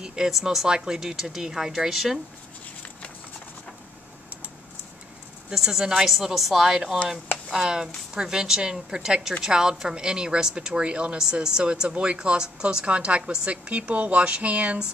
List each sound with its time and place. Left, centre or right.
0.0 s speech: centre
5.5 s a woman's voice: centre
13.5 s speech: right